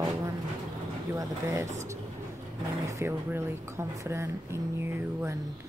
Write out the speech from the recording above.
You are the best. Made me feel really confident in you and.